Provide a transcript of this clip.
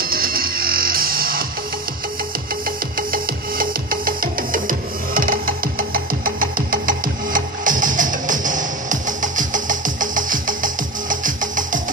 (no speech)